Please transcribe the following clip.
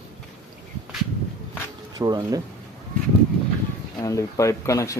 చూడండి. అండ్ ఈ pipe connection.